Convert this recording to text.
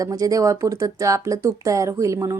म्हणजे देवापुरतं आपलं तूप तयार होईल म्हणून.